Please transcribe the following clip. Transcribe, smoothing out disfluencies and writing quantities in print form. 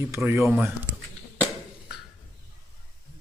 І пройоми.